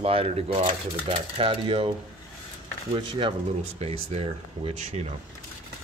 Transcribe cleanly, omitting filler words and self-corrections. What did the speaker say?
Slider to go out to the back patio, which you have a little space there, which, you know.